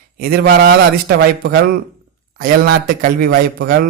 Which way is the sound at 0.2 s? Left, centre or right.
Right.